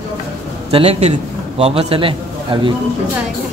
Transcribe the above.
चले फिर वापस चले अभी।